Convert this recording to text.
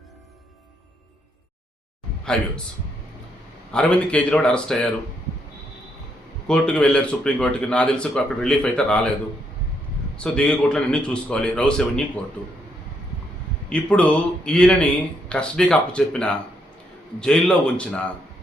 Hi viewers, Arvind Kejriwal arrest అయ్యారు, కోర్టుకు వెళ్ళారు, సుప్రీంకోర్టుకి. నా తెలిసి అక్కడ రిలీఫ్ అయితే రాలేదు. సో దిగే కోర్టులో అన్నీ చూసుకోవాలి, rows avenue court. ఇప్పుడు ఈయనని కస్టడీకి అప్పచెప్పిన, జైల్లో ఉంచిన.